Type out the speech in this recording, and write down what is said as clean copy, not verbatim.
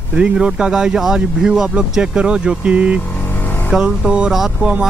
Ring road का guys आज view आप लोग चेक करो, जो कि कल तो रात को हम।